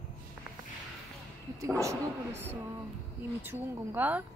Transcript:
메뚜기 죽어버렸어. 이미 죽은 건가?